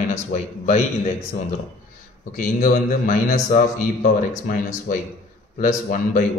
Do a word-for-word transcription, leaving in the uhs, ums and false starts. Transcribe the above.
Minus Y by இந்த X வந்துடும். Okay, இங்கே வந்து minus of e power x minus y plus one by.